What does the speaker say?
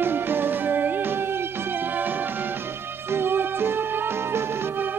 Tờ giấy trắng, dù chưa thắm giấc mơ.